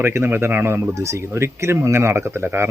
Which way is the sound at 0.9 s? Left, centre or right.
Right.